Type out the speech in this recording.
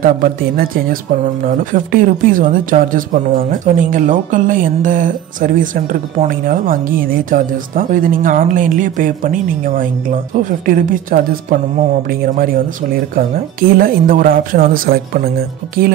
Of birth என்ன changes பண்ணணும்னாலும் 50 rupees வந்து charges பண்ணுவாங்க. ஸோ நீங்கள் லோக்கலில் எந்த சர்வீஸ் சென்டருக்கு போனீங்கனாலும் அங்கேயும் இதே சார்ஜஸ் தான். ஸோ இது நீங்கள் ஆன்லைன்லேயே பே பண்ணி நீங்கள் வாங்கிக்கலாம். So 50 rupees charges பண்ணுவோம் அப்படிங்கிற மாதிரி வந்து சொல்லியிருக்காங்க. கீழே இந்த ஒரு ஆப்ஷனை வந்து செலக்ட் பண்ணுங்கள். கீழே.